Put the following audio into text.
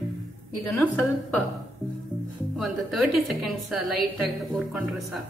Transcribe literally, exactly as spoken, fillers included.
ಇದನ್ನು ಸ್ವಲ್ಪ ಒಂದು ತರ್ಟಿ ಸೆಕೆಂಡ್ಸ್ ಲೈಟಾಗಿ ಹುರ್ಕೊಂಡ್ರೆ ಸಾಕು.